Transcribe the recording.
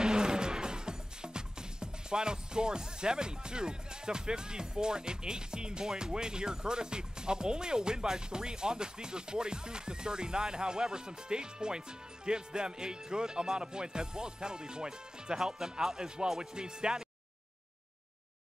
Final score 72-54, an 18-point win here, courtesy of only a win by 3 on the Sneakers, 42-39. However, some stage points gives them a good amount of points as well as penalty points to help them out as well, which means standing.